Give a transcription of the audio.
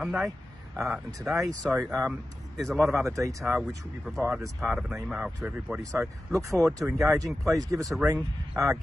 Monday and today. So there's a lot of other detail which will be provided as part of an email to everybody. So look forward to engaging. Please give us a ring.